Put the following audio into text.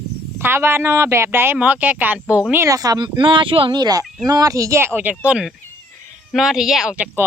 ถามว่าหน่อแบบใดเหมาะแก่การปลูก นี่แหละค่ะ หน่อช่วงนี้แหละ หน่อที่แยกออกจากต้น หน่อที่แยกออกจากกอ